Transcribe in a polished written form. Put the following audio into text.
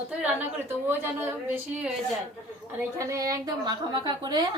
যতই রান্না করি তবুও যেন বেশি হয়ে যায়। আর এখানে একদম মাখা মাখা করে।